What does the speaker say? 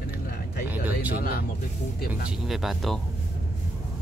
Nên là anh thấy ở đây Đây, đường chính này. nó là một cái khu tiềm năng. Đường chính về Bà Tô.